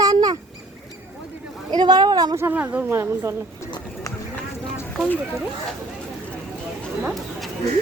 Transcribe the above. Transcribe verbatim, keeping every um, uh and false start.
না, এটা বারবার আমার সামনে দৌড় মারে, এমন ডর লাগে। কোন ভেতরে?